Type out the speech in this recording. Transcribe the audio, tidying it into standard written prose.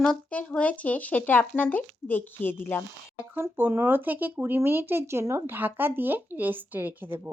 ঘনত্বের হয়েছে সেটা আপনাদের দেখিয়ে দিলাম। এখন 15 থেকে 20 মিনিটের জন্য ঢাকা দিয়ে রেস্টে রেখে দেবো।